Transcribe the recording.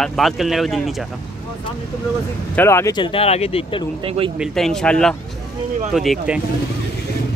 बात करने का भी दिल नहीं चाह रहा। चलो आगे चलते हैं और आगे देखते हैं, ढूंढते हैं, कोई मिलता है इंशाल्लाह तो देखते हैं।